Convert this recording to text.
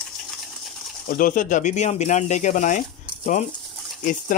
और दोस्तों जब भी हम बिना अंडे के बनाएं तो हम इस तरह।